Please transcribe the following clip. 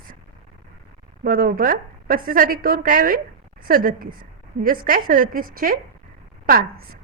बरोबर 35 अधिक 2 काय होईल? 37. म्हणजेच काय? 37/5.